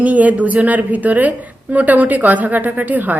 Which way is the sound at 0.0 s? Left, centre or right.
Right.